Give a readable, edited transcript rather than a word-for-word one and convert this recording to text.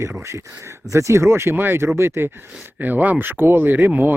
Гроші. За ці гроші мають робити вам школи, ремонт.